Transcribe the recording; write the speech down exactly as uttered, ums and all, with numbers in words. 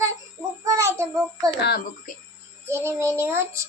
బుక్కులు అయితే బుక్కులు. బుక్కి. జనవరి.